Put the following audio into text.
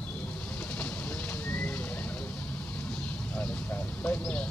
អានេះច្រើនពេក។